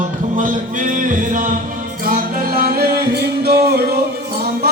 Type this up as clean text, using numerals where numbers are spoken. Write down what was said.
મખમલ કેરા ગાદલા રે હિંડોળો.